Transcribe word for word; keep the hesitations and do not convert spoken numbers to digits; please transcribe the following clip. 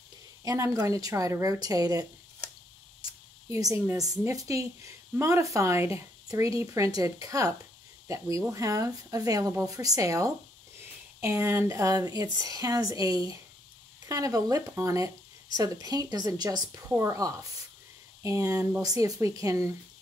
And I'm going to try to rotate it using this nifty modified three D printed cup that we will have available for sale. And, uh, it has a kind of a lip on it so the paint doesn't just pour off. And we'll see if we can